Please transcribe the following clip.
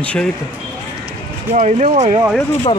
شيء. Ya, yella waya, ya d.